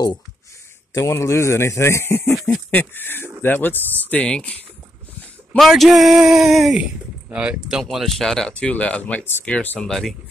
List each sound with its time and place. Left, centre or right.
0.9 s speech: left; by 4.6 s centre
5.6 s speech: centre
6.8 s speech: centre
7.9 s speech: centre
9.2 s speech: left
9.8 s speech: centre